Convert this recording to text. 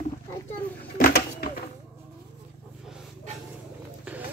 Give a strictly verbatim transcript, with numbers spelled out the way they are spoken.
Hai trăm.